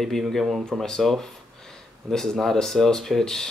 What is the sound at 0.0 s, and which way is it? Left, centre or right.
Speech, centre.